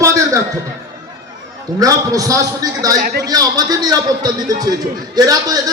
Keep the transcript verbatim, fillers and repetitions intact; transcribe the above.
তোমাদের ব্যর্থতা। তোমরা প্রশাসনিক দায়িত্ব নিয়ে আমাকে নিরাপত্তা দিতে চেয়েছো, এরা তো এদের।